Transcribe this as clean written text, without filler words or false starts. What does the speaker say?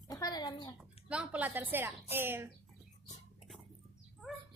Déjale la mía. Vamos por la tercera.